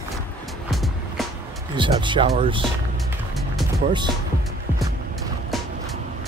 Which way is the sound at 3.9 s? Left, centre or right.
Centre.